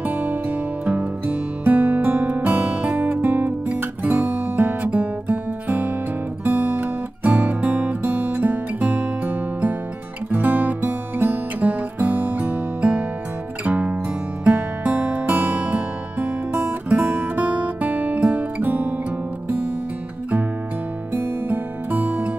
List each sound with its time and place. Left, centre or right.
0.0 s music: right
3.2 s music: right
3.6 s guitar: right
4.3 s music: right
21.1 s music: right